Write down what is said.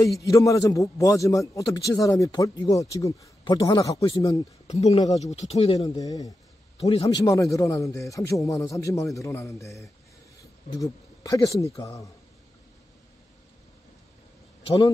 이런 말 하자면 뭐하지만 어떤 미친 사람이 이거 지금 벌통 하나 갖고 있으면 분봉 나가지고 두통이 되는데 돈이 30만 원이 늘어나는데 35만 원, 30만 원이 늘어나는데 누구 팔겠습니까? 저는.